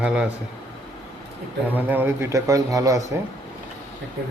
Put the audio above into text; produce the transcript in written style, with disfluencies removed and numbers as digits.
ভালো আছে, তার মানে আমাদের দুইটা কয়েল ভালো আছে।